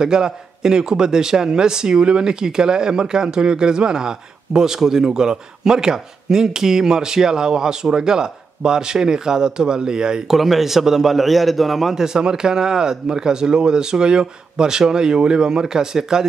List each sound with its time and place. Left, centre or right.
0.0 s a man's voice: centre
10.3 s a man's voice: centre